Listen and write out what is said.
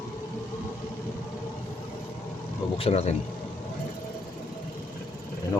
Bubuksan natin. Ayan.